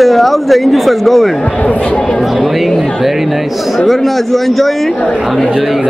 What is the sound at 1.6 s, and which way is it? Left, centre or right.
Speech, left.